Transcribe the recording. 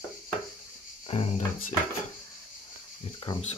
And that's it. It comes